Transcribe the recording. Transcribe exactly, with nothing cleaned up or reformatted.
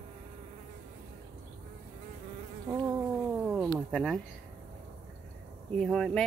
โอ้มาแต่นะ อีหอยแม่.